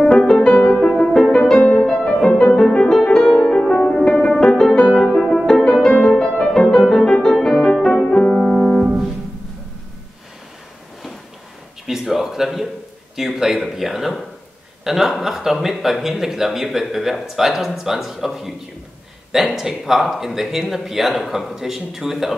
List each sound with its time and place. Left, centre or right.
0.2 s music: centre
5.0 s music: centre
11.8 s a sound: centre
15.1 s a man's voice: centre